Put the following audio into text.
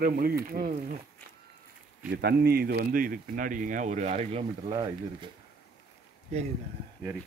முழுகிடுச்சு. இங்கே தண்ணி இது வந்து இதுக்கு பின்னாடிங்க ஒரு அரை கிலோமீட்டரில் இது இருக்குது ஏரி.